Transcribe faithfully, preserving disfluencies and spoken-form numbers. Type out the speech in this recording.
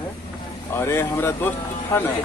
और ये हमारा दोस्त था ना।